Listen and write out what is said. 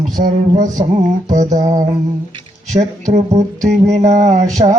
సర్వసంపదాం శత్రుబుద్ధి వినాశ.